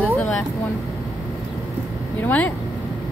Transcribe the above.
This is the last one. You don't want it?